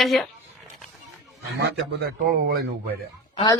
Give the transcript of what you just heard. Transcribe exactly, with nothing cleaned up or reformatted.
છે. માથે બધા ટોળો વળીને ઉભા રહ્યા. હા.